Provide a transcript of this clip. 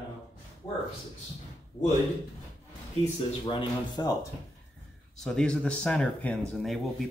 Works. It's wood pieces running on felt. So these are the center pins, and they will be